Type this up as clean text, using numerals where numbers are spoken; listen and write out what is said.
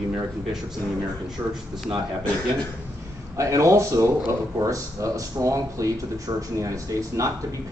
American bishops and the American Church, this not happen again. And also, of course, a strong plea to the Church in the United States not to be